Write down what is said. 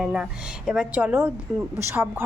না। এবার চলো সব।